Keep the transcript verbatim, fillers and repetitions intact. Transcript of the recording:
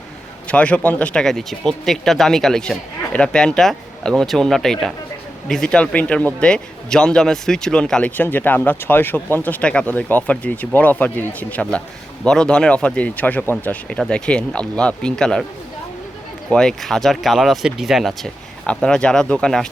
ছয়শো পঞ্চাশ টাকা দিচ্ছি, প্রত্যেকটা দামি কালেকশন। এটা প্যান্টটা এবং হচ্ছে ওড়নাটা, এটা ডিজিটাল প্রিন্টের মধ্যে জমজমের switch loan collection, যেটা আমরা ছয়শো পঞ্চাশ টাকা আপনাদেরকে অফার দিয়ে দিচ্ছি, বড় অফার দিয়ে দিচ্ছি ইনশাল্লাহ, বড় ধরনের অফার দিয়ে দিচ্ছি ছয়শো পঞ্চাশ। এটা দেখেন আল্লাহ, পিঙ্ক কালার, কয়েক হাজার কালার আছে, ডিজাইন আছে। আপনারা যারা দোকানে আসতে